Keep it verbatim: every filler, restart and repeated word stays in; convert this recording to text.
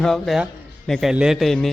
આપણે આ ને કાંઈ લેટ નહીં.